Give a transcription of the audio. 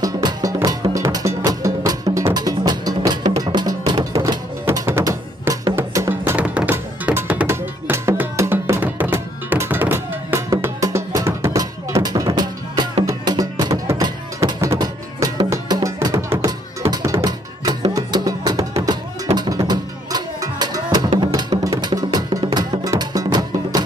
(no speech)